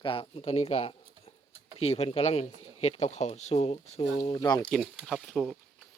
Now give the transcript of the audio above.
ก็ตอนนี้ก็ พี่เพิ่นกำลังเฮ็ดกับข้าวสู่น้องกินนะครับสู่